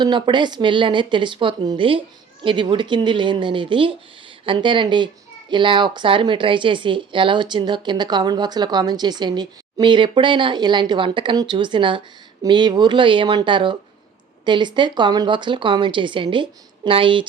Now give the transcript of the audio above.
ఉన్నప్పుడే స్మెల్ అనేది తెలిసిపోతుంది, ఇది ఉడికింది లేనిది అనేది. అంతేనండి. ఇలా ఒకసారి మీరు ట్రై చేసి ఎలా వచ్చిందో కింద కామెంట్ బాక్స్లో కామెంట్ చేసేయండి. మీరు ఎప్పుడైనా ఇలాంటి వంటకం చూసినా మీ ఊర్లో ఏమంటారో తెలిస్తే కామెంట్ బాక్స్లో కామెంట్ చేసేయండి. నా ఈ